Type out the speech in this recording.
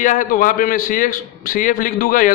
है तो वहाँ पे मैं CF लिख दूंगा या।